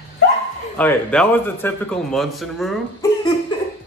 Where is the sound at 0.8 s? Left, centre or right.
Centre.